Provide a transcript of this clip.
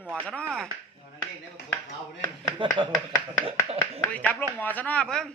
หม้อซะเนาะ กูสิจับลงหม้อซะเนาะเบิ่ง